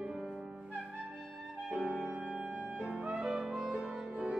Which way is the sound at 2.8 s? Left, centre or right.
Centre.